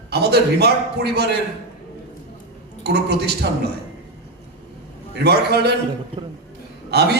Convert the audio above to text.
আমাদের রিমার্ক পরিবারের কোনো প্রতিষ্ঠান নয়। রিমার্ক হারল্যান্ড, আমি।